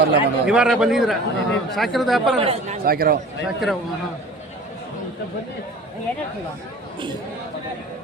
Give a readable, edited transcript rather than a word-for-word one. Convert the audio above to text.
ಈ ವಾರ ಬಂದಿದ್ರ? ಸಾಕಿರೋದು ವ್ಯಾಪಾರ? ಸಾಕಿರೋ. ಸಾಕಿರೋ, ಹಾಂ.